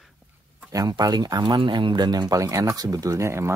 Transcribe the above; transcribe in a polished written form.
Yang paling aman dan yang paling enak sebetulnya emang.